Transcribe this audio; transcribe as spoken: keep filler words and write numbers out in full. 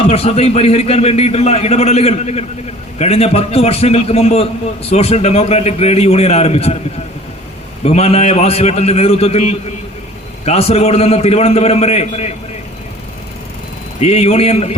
പ്രശ്നത്തെയും പരിഹരിക്കാൻ വേണ്ടിയിട്ടുള്ള ഇടപെടലുകൾ കഴിഞ്ഞ പത്ത് വർഷങ്ങൾക്ക് മുമ്പ് social democratic trade union ആരംഭിച്ചു. ബഹുമാനായ വാസുവേട്ടന്റെ നേതൃത്വത്തിൽ കാസർഗോഡ് നിന്ന് തിരുവനന്തപുരം വരെ ഈ യൂണിയൻ.